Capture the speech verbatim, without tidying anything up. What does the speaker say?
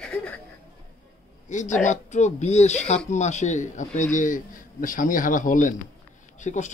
এই যে মাত্র বিয়ের সাত মাসে আপনি যে আপনার স্বামী হারা হলেন, সে কষ্ট।